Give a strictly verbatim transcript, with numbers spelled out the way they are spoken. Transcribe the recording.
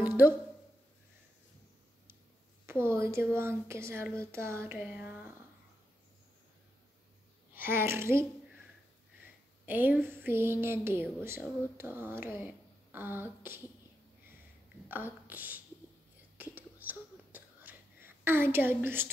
Aldo. Poi devo anche salutare a Harry. E infine devo salutare a chi? A chi? A chi devo salutare? Ah già, giusto.